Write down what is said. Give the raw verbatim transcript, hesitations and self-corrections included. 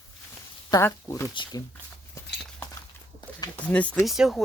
Так, курочки. Знесли сьогодні.